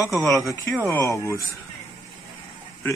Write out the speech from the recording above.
Qual que eu coloco aqui, ô Augusto?